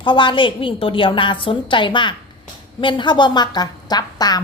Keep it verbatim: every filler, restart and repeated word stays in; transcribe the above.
เพราะว่าเลขวิ่งตัวเดียวน่าสนใจมาก เม่นเฮาบ่มักอะจับตาม